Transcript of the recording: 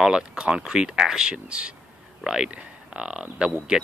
Solid, concrete actions, right, that will get